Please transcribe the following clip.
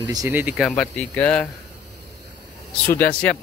Di sini 343 sudah siap.